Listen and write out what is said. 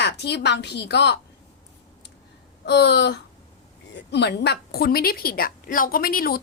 บที่บางทีก็ เออ เหมือนแบบคุณไม่ได้ผิดอะเราก็ไม่ได้รู้